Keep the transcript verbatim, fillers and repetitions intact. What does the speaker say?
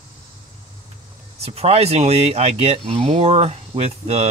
Surprisingly, I get more with the